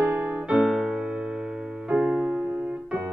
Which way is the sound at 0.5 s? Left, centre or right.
Centre.